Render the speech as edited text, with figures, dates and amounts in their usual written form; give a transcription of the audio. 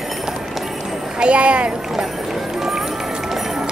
速い歩きだ。